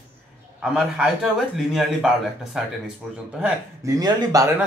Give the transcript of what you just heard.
আমার হাইট আর wait linearly বাড়লো একটা সার্টেন এজ পর্যন্ত। হ্যাঁ, লিনিয়ারলি বাড়ে না।